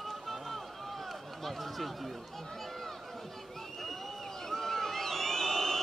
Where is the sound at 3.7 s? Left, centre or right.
Centre.